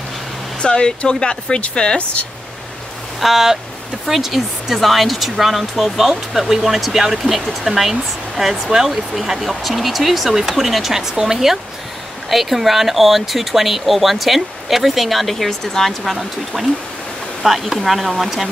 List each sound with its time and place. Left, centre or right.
0.6 s speech: left
3.2 s speech: centre